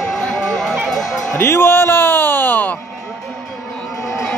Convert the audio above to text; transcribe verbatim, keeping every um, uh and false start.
Hari বল।